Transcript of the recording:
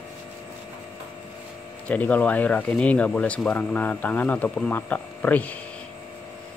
Jadi kalau air aki ini nggak boleh sembarang kena tangan ataupun mata, perih.